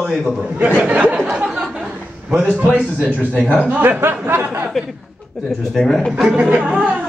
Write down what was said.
Unbelievable. Well, this place is interesting, huh? It's interesting, right?